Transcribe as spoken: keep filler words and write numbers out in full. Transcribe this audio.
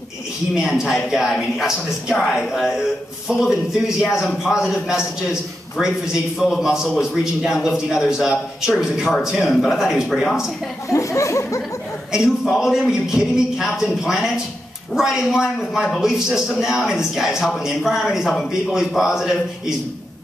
He-Man type guy. I mean, I saw this guy, uh, full of enthusiasm, positive messages, great physique, full of muscle, was reaching down, lifting others up. Sure, he was a cartoon, but I thought he was pretty awesome. And who followed him? Are you kidding me? Captain Planet? Right in line with my belief system now. I mean, this guy is helping the environment, he's helping people, he's positive, he's